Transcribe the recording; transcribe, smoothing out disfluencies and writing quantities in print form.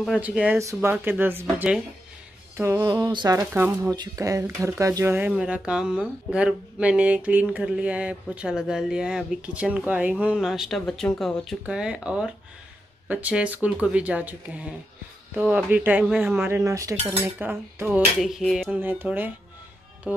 बज गया है सुबह के 10 बजे, तो सारा काम हो चुका है घर का। जो है मेरा काम, घर मैंने क्लीन कर लिया है, पोछा लगा लिया है। अभी किचन को आई हूँ, नाश्ता बच्चों का हो चुका है और बच्चे स्कूल को भी जा चुके हैं। तो अभी टाइम है हमारे नाश्ते करने का। तो देखिए है थोड़े, तो।